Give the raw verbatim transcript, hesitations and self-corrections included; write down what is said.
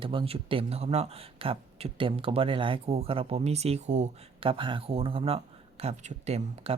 ถ้าเบิ่งชุดเต็มนะครับเนาะครับชุดเต็มก็บ่ได้หลายคู่ครับผมมีสี่คู่กับห้าคู่นะครับเนาะครับชุดเต็มกับ